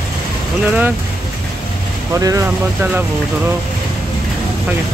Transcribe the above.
오늘은 머리를 한번 잘라보도록 하겠습니다.